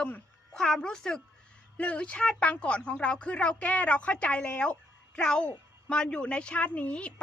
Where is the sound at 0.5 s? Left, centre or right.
Centre.